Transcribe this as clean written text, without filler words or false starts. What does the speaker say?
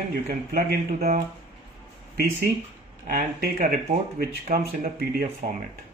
You can plug into the PC and take a report which comes in the PDF format.